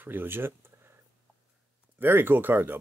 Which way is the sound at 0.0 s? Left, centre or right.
Right.